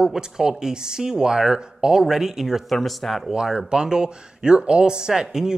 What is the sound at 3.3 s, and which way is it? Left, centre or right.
Speech, centre.